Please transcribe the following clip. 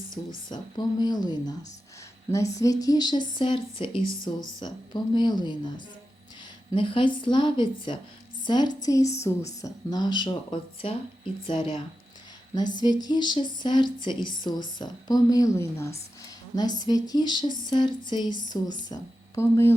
Ісуса, помилуй нас. Найсвятіше серце Ісуса, помилуй нас. Нехай славиться серце Ісуса, нашого Отця і Царя. Найсвятіше серце Ісуса, помилуй нас. Найсвятіше серце Ісуса, помилуй.